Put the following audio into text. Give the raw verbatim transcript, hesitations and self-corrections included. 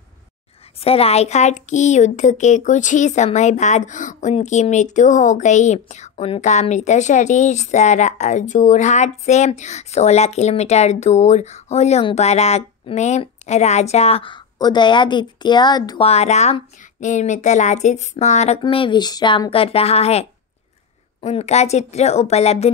सरायघाट की युद्ध के कुछ ही समय बाद उनकी मृत्यु हो गई। उनका मृत शरीर जोरहाट से सोलह किलोमीटर दूर होलोंगपारा में राजा उदयादित्य द्वारा निर्मित लाचित स्मारक में विश्राम कर रहा है। उनका चित्र उपलब्ध।